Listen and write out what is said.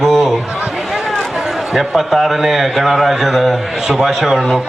76ನೇ ಗಣರಾಜ್ಯದ ಶುಭಾಶಯಗಳನ್ನು.